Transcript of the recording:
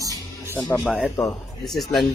Saan pa ba? Ito. This is.